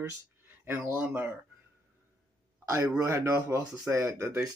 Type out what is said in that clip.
And a lawnmower. I really have nothing else to say. That they.